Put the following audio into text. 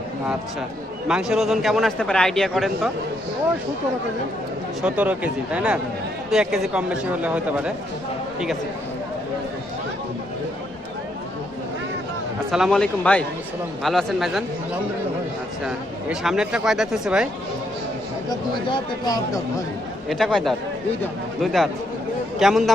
আচ্ছা, মাংসের ওজন কেমন আসতে পারে আইডিয়া করেন তো? ওই 17 কেজি। 17 কেজি, তাই না? 2-1 কেজি কম বেশি হলে হতে পারে। ঠিক আছে। আসসালামু আলাইকুম ভাই, ভালো আছেন ভাইজান? আচ্ছা, এই সামনেরটা কয় দাঁত হয়েছে ভাই? এটা দুই দাঁত, এটা আট দাঁত ভাই। এটা কয় দাঁত? দুই দাঁত। দুই দাঁত। কেমন দাম?